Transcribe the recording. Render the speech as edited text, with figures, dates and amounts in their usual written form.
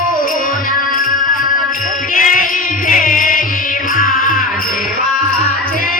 घेई घेई महादेवाचे.